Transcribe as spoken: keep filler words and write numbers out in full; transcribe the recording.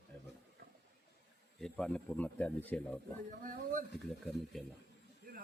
हे बघा, हे पाणी पूर्ण त्या दिशेला होतं, तिकडे कमी केलं.